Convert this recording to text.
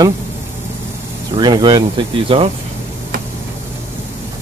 So we're going to go ahead and take these off.